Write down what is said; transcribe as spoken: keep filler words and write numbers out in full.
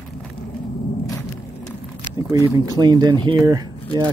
I think we even cleaned in here. Yeah,